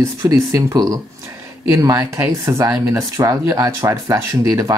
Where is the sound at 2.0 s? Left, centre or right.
Right.